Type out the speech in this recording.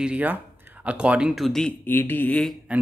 According to the ADA and